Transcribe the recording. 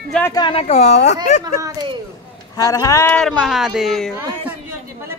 जा काना कहो। महादेव। हर हर महादेव।